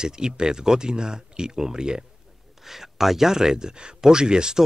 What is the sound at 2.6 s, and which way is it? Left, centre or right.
Speech, centre.